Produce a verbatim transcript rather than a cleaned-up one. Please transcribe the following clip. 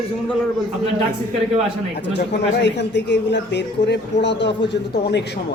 আপনার ডাক চিৎকারে কেউ আসে নাই? কোনো আচ্ছা, যখন ওরা শিক্ষক আসে নাই? এখান থেকে এগুলা বের করে পোড়া দেওয়া পর্যন্ত তো অনেক সময়।